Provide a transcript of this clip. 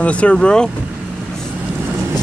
On the third row.